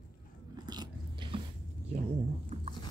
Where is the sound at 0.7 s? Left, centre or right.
Centre.